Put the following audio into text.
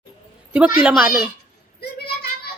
ती बघ, तिला मारलं.